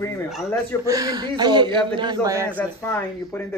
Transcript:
Premium. Unless you're putting in diesel, you have the diesel fans, that's fine. You put in the